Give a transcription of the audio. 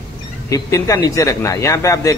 15 का नीचे रखना है। यहाँ पे आप देख।